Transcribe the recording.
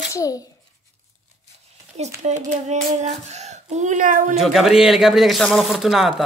Sì. Io spero di avere una. Gabriele, Gabriele che c'ha la mano fortunata.